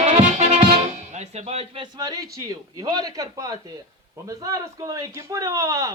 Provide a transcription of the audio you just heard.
Най ся бавить весь Варичів і гори Карпати, бо ми зараз, коломийки, будемо вам.